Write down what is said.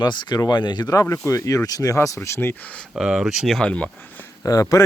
У нас керування гідравлікою і ручний газ, ручні гальма.